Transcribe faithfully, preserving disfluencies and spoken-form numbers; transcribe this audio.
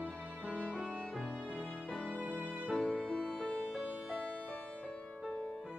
(no speech)